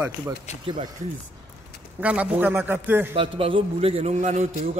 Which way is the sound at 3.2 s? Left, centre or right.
Right.